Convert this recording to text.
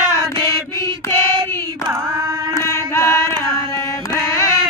देवी तेरी बाण घर।